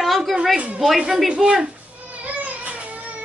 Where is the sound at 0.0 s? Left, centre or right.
Centre.